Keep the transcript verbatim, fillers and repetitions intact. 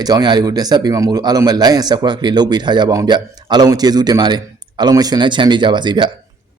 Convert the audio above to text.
အကြောင်းအရာတွေကိုတင်ဆက်ပေးမှာမို့လို့အားလုံးပဲ like and subscribe လေးလုပ်ပေးထားကြပါအောင်ဗျ။အားလုံးကျေးဇူးတင်ပါတယ်အားလုံးပဲရွှင်လန်းချမ်းမြေ့ကြပါစေဗျ။